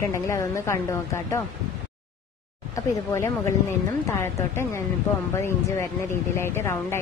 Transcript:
ഉണ്ടെങ്കിൽ അതൊന്ന് കണ്ടു നോക്കാം കേട്ടോ. അപ്പോൾ ഇതുപോലെ മുകളിൽ നിന്നും താഴത്തോട്ട് ഞാനിപ്പോൾ 9 ഇഞ്ച് വരുന്ന രീതിയിലായിട്ട് റൗണ്ട്.